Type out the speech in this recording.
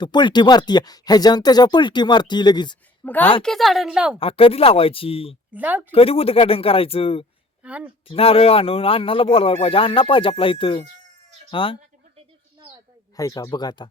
तू पलटी मारती ह्याच्या त्याच्या पलटी मारती लगेच. मग आणखी झाडं लाव. हा, कधी लावायची? लाव की. कधी उद्घाटन करायचं? आण. नारळ आणून अण्णाला बोलवायला पाहिजे, अण्णा पाहिजे आपला इथं. हा, हाय का बघ आता.